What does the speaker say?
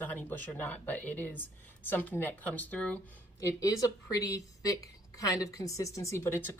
the honeybush or not, but it is something that comes through. It is a pretty thick kind of consistency, but it's a